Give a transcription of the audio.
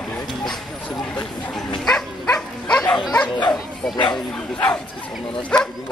Tak se budu taky Pavla není vůbec psychicky srovnaná s tím.